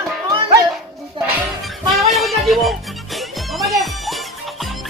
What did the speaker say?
এই, মারামারি করিস না, দিব। আমাকে।